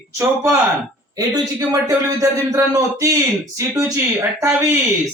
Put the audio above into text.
54. A2 ची किंमत ठेवली विद्यार्थी मित्रांनो 3, C2 ची 28.